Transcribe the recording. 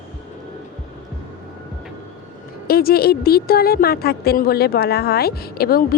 এই যে এই দ্বিতলে মা থাকতেন বলে বলা হয় এবং।